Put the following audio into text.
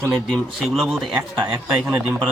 এখানে ডিম, সেগুলো বলতে একটা একটা এখানে ডিম পাড়ার।